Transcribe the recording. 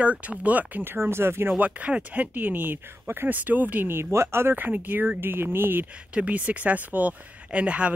Start to look in terms of, you know, what kind of tent do you need? What kind of stove do you need? What other kind of gear do you need to be successful and to have a